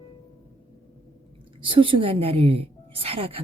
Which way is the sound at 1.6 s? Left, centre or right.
Right.